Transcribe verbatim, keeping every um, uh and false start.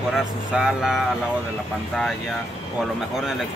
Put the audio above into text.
Decorar su sala al lado de la pantalla o a lo mejor en el